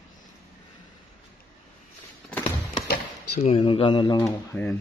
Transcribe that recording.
So ngayon, mag-ano lang ako. Ayan.